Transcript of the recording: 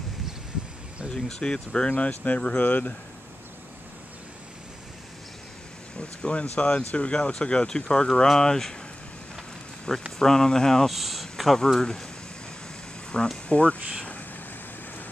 As you can see, it's a very nice neighborhood. So let's go inside and see what we got. Looks like I got a two-car garage, brick front on the house, covered front porch.